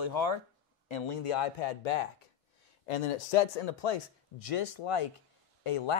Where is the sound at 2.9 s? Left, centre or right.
Left.